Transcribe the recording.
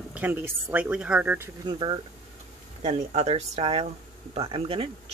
Can be slightly harder to convert than the other style, but I'm going to